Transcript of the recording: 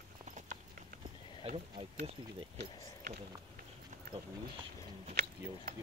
I don't like this because it hits the leash and just feels.